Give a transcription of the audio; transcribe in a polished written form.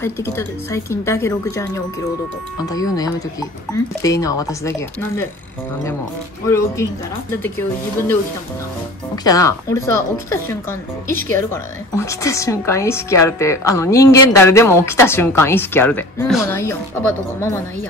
帰ってきたで最近だけ6時半に起きる男。あんた言うのやめとき。んっていいのは私だけや。なんで？なんでも。俺起きひんから。だって今日自分で起きたもんな。起きたな。俺さ、起きた瞬間意識あるからね。起きた瞬間意識あるって、人間誰でも起きた瞬間意識あるで。ママないやん。パパとかママないやん。